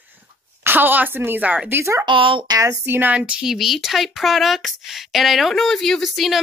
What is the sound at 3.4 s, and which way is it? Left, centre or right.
A woman's voice, centre.